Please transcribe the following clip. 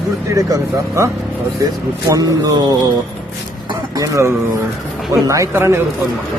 ಗುರ್ತಿಡಕ್ಕಾಗುತ್ತಾ? ಒಂದು ಏನು, ಒಂದು ನಾಯಿ ಥರನೇ ಇರುತ್ತೆ ಒಂದು ಮಕ್ಕ.